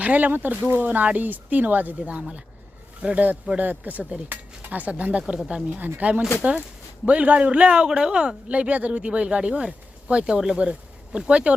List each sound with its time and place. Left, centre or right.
0.0 s speech: right